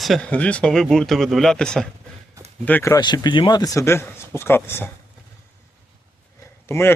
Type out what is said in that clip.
Звісно, ви будете видивлятися, де краще підійматися, де спускатися. Тому як